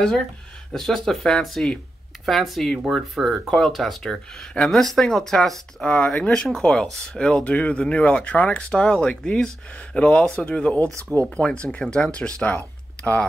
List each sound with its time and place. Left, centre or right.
0.7 s speech: centre; by 13.3 s left